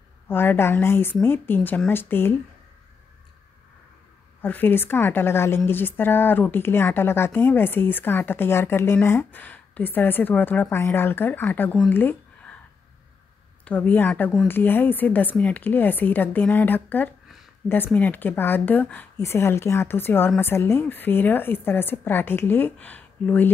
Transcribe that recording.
और डालना है इसमें 3 चम्मच तेल। और फिर इसका आटा लगा लेंगे। जिस तरह रोटी के लिए आटा लगाते हैं वैसे ही इसका आटा तैयार कर लेना है। तो इस तरह से थोड़ा थोड़ा पानी डालकर आटा गूंद ले। तो अभी आटा गूंद लिया है, इसे 10 मिनट के लिए ऐसे ही रख देना है ढककर। 10 मिनट के बाद इसे हल्के हाथों से और मसल लें। फिर इस तरह से पराठे के लिए लोई।